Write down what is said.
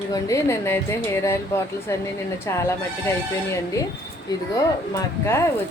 ఇదిగోండి, నిన్నైతే hair oil bottles అన్నీ నిన్న చాలా మట్టిగా అయిపోయినాయి అండి. ఇదిగో మా అక్క.